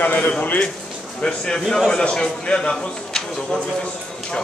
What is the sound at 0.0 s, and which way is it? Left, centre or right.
Speech, left.